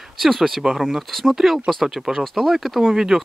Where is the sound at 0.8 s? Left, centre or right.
Centre.